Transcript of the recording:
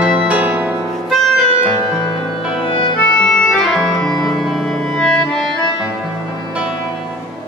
(no speech)